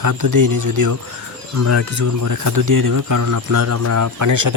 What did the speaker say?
খাদ্য দিইনি, যদিও আমরা কিছুক্ষণ পরে খাদ্য দিয়ে দেবো, কারণ আপনার আমরা পানির সাথে।